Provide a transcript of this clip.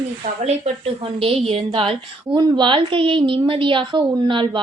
நீ கவலைப்பட்டு கொண்டே இருந்தால் உன் வாழ்க்கையை நிம்மதியாக உன்னால்